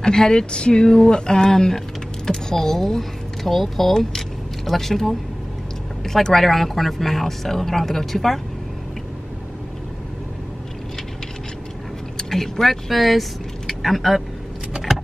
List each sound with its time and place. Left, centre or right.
0.0 s speech: centre
12.2 s speech: centre
14.9 s vehicle: centre